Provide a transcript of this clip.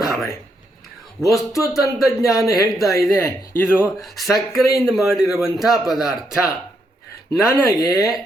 ಭಾವನೆ. ವಸ್ತು ತಂತ್ರಜ್ಞಾನ ಹೇಳ್ತಾ ಇದೆ, ಇದು ಸಕ್ಕರೆಯಿಂದ ಮಾಡಿರುವಂಥ ಪದಾರ್ಥ. ನನಗೆ.